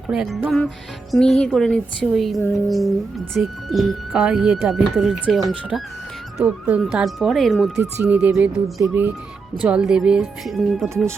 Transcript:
করে একদম মিহি করে নিচ্ছে ওই যে ইয়েটা, ভেতরের যে অংশটা। তো তারপর এর মধ্যে চিনি দেবে, দুধ দেবে, জল দেবে। প্রথমে।